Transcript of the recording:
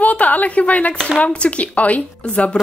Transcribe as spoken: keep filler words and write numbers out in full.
Złota, ale chyba jednak trzymam kciuki. Oj, zabro.